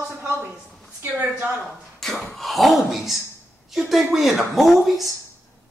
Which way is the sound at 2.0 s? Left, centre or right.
Centre.